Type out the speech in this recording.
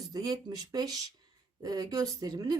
%75 gösterimini.